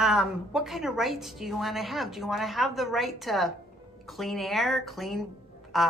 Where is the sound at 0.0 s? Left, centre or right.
Centre.